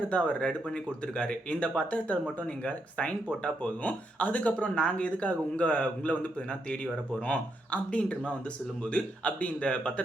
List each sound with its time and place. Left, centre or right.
0.1 s speech: left